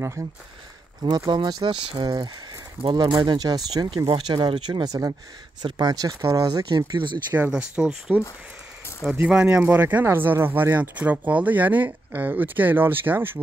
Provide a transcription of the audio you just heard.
Rohim. Hurmatli obunachilar, bolalar maydonchasi uchun, keyin bog'chalar uchun, masalan, sirpanchiq, tarozi, keyin plyus ichkarida stol, stul, divani ham bor ekan, arzonroq variant uchrab qoldi. Ya'ni o'tgan yili olishgan ushbu.